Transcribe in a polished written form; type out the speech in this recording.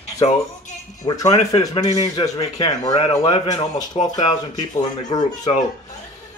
So we're trying to fit as many names as we can. We're at 11, almost 12,000 people in the group. So.